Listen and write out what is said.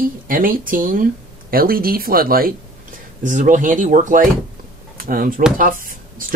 M18 LED floodlight. This is a real handy work light. It's real tough,